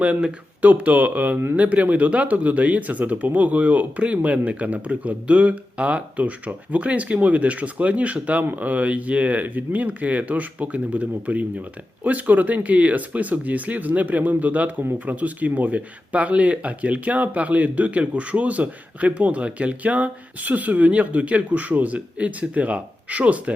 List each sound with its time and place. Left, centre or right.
0.6 s speech: right